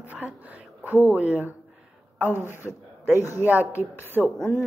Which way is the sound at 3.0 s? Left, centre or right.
Right.